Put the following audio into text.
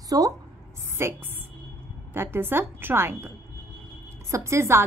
So 6, that is a triangle. सबसे ज़्यादा।